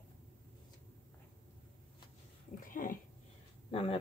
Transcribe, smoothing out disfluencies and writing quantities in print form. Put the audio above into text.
Okay, now I'm going to